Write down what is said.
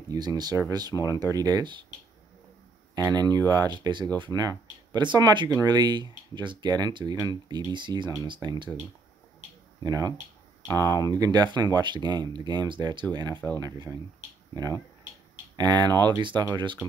Using the service more than 30 days. And then you just basically go from there. But it's so much you can really just get into. Even BBC's on this thing too. You know? You can definitely watch the game. The game's there too, NFL and everything. You know? And all of these stuff are just